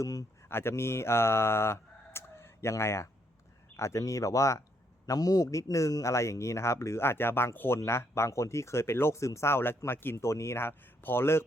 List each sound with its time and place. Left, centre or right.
0.0 s speech: left
0.4 s a sound: left
3.8 s speech: left